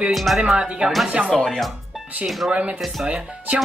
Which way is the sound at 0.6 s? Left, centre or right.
Centre.